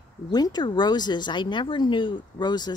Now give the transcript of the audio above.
Winter roses, I never knew roses